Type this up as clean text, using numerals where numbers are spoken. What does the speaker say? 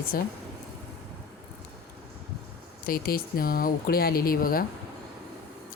तर इथे उकळी आलेली बघा.